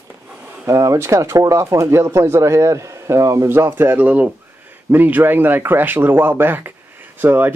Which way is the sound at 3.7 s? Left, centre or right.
Right.